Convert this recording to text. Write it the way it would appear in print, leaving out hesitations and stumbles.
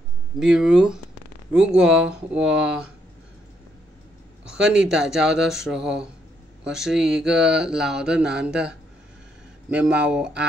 比如，如果我和你打交道的时候，我是一个老的男的，mema wo.